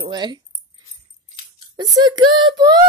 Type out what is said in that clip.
Away. It's a good boy.